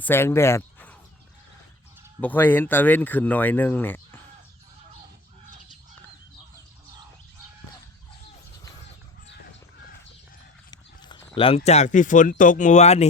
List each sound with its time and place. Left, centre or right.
0.0 s speech: centre
2.2 s speech: centre
10.7 s clip-clop: centre
11.3 s speech: left